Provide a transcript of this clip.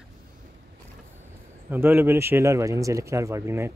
Yani böyle böyle şeyler var, incelikler var. Bilmek.